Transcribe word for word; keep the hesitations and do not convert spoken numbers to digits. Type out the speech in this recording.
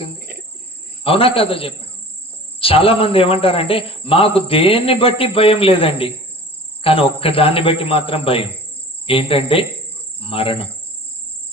అవునా కదా చెప్పండి. చాలా మంది ఏమంటారంటే, మాకు దేన్ని బట్టి భయం లేదండి, కానీ ఒక్కదాన్ని బట్టి మాత్రం భయం. ఏంటంటే మరణం.